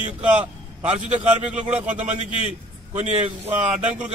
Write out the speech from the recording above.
యొక్క పారిశుద్ధ్య కార్మికులు కూడా కొంతమందికి కొన్ని అడ్డంకులు.